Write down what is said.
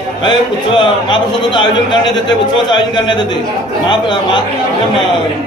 हे उत्सव महाप्रसादाचं आयोजन करण्यात येते, उत्सवाचं आयोजन करण्यात येते.